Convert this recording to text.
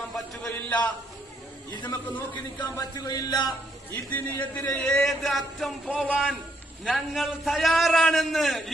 പറ്റുകയില്ല, ഇത് നമുക്ക് നോക്കി നിൽക്കാൻ പറ്റുകയില്ല. ഇതിനെതിരെ ഏത് അറ്റം പോവാൻ ഞങ്ങൾ തയ്യാറാണെന്ന്.